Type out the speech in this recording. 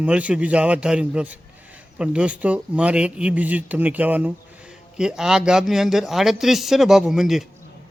મળશું બીજા આવા ધાર્મિક બ્લોગ. પણ દોસ્તો, મારે એક એ બીજી તમને કહેવાનું કે આ ગામની અંદર 38 છે ને બાપુ મંદિર.